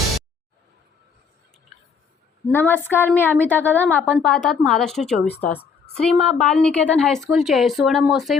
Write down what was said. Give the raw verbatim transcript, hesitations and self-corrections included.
नमस्कार, मी अमिता कदम. आपण पाहतात महाराष्ट्र चोवीस तास. श्रीमा बालनिकेतन हायस्कूलचे सुवर्ण महोत्सवी.